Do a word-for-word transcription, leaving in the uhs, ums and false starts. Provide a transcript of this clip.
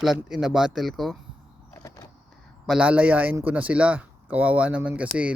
Plant in a bottle ko. Palalayain ko na sila. Kawawa naman kasi.